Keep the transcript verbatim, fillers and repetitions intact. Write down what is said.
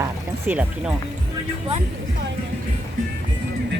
าดจังซี่ล่ะพี่น้อง วันถึงซอยเนี่ย.